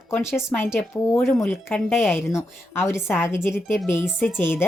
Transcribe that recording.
Conscious mind എപ്പോഴും ഉത്കണ്ഠയായിരുന്നു ആ ഒരു സാഹചര്യത്തെ ബേസ് ചെയ്ത്.